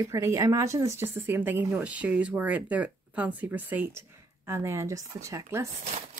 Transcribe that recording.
Pretty. I imagine it's just the same thing, even though it's shoes, where the fancy receipt and then just the checklist.